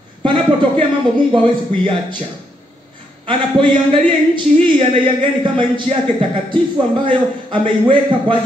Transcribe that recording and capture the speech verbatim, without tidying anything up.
Panapotokea mambo Mungu hawezi kuiacha. Anapoiangalia nchi hii, anaiangalia kama nchi yake takatifu ambayo ameiweka kwa.